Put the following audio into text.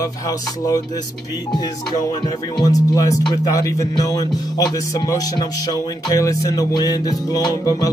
Love how slow this beat is going. Everyone's blessed without even knowing. All this emotion I'm showing, careless in the wind is blowing, but my